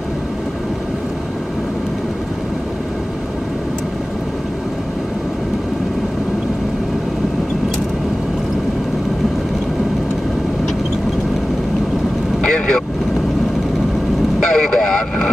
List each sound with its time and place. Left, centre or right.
12.4 s vehicle: centre
14.4 s vehicle: centre